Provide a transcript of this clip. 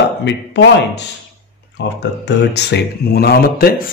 Mid point of the third side. മൂന്നാമത്തെ.